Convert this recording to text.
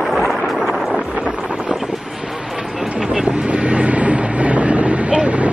Oh!